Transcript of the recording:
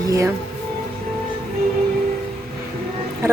Є.